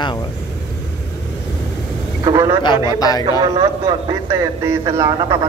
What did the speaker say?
ขบวนรถตัวนี้เป็นขบวนรถด่วนพิเศษดีเซลานะประมาณ